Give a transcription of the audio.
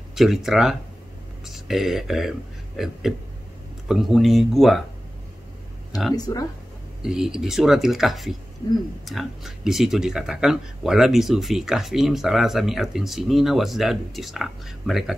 Cerita penghuni gua. Di surah? Di suratil Kahfi. Nah, di situ dikatakan walabithu fi kahfihim salasa mi'atin sinina wazdadu tis'a. Mereka